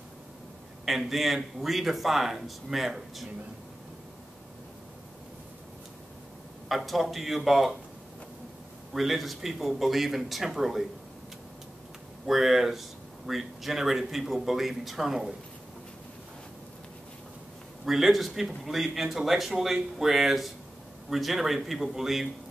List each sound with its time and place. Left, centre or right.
0.8 s speech: centre
6.7 s speech: centre
8.9 s speech: centre
12.3 s speech: centre
17.8 s speech: centre